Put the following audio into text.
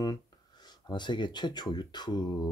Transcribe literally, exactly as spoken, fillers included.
아마 세계 최초 유튜브.